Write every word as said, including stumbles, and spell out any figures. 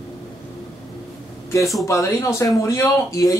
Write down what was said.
Que su padrino se murió y ellos